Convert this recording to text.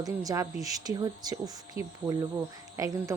কদিন যা বৃষ্টি হচ্ছে, উফ কি বলবো। একদিন তো।